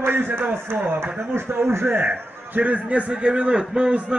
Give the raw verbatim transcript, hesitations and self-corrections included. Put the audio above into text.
Боюсь этого слова, потому что уже через несколько минут мы узнаем.